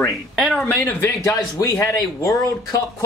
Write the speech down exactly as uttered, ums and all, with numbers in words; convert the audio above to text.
And our main event, guys, we had a World Cup